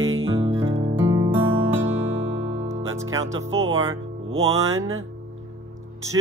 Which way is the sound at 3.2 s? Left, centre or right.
Right.